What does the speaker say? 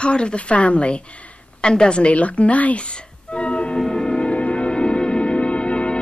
Part of the family. And doesn't he look nice?